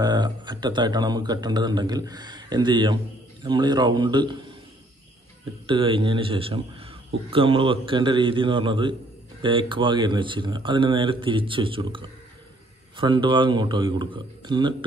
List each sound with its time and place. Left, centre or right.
0.0 s speech: centre
5.7 s speech: centre